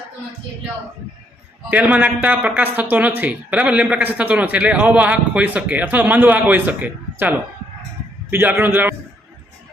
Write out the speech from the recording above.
થતો નથી એટલે તેલમાં નાખતા પ્રકાશ થતો નથી, બરાબર? લેમ્પ પ્રકાશિત થતો નથી એટલે અવાહક હોઈ શકે અથવા મંદવાહક હોઈ શકે. ચાલો, બીજું આગળનું દ્રાવણ.